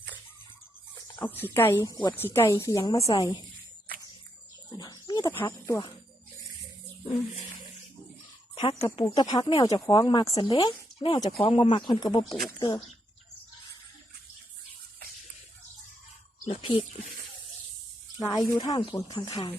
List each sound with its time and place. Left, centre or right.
1.1 s speech: centre
4.8 s wild animals: centre
8.5 s speech: left
16.5 s speech: left
18.2 s speech: centre